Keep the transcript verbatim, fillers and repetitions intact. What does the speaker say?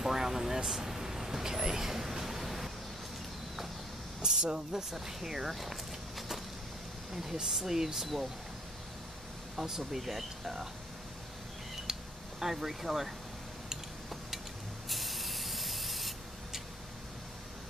Brown in this. Okay. So this up here, and his sleeves will also be that uh, ivory color.